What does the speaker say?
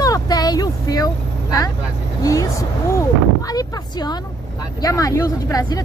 Doroteia e o Feu, tá? Isso, o Ari Praciano e a Marilza de Brasília.